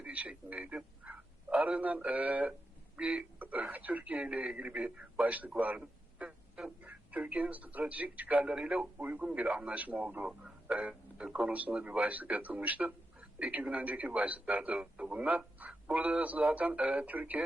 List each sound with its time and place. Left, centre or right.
0.0 s a sound: right
1.7 s speech: right
5.8 s a sound: right
6.7 s speech: right
8.5 s speech: centre
9.0 s speech: right
9.7 s speech: right
11.2 s speech: centre
11.8 s speech: right
14.8 s speech: centre